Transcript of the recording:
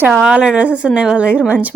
చాలా డ్రెస్సెస్ ఉన్నాయి వాళ్ళ దగ్గర మంచి.